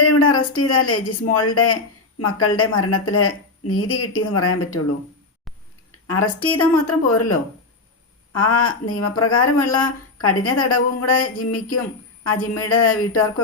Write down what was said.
ഇവിടെ അറസ്റ്റ് ചെയ്താലേ ജിസ്മോളുടെ മക്കളുടെ മരണത്തിൽ നീതി കിട്ടിയെന്ന് പറയാൻ പറ്റുള്ളൂ. അറസ്റ്റ് ചെയ്താൽ മാത്രം പോരല്ലോ, ആ നിയമപ്രകാരമുള്ള കഠിന തടവും കൂടെ ജിമ്മിക്കും ആ ജിമ്മിയുടെ വീട്ടുകാർക്കും.